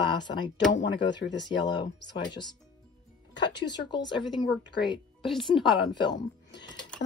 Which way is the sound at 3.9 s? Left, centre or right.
Centre.